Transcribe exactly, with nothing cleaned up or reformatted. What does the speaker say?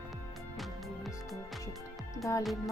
Другий стовпчик. Далі.